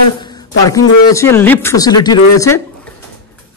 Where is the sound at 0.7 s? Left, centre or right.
Centre.